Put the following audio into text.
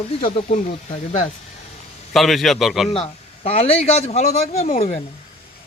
অবধি যতক্ষণ রোদ থাকে, ব্যাস। তার বেশি আর দরকার নেই। না, তাহলেই গাছ ভালো থাকবে, মরবে না।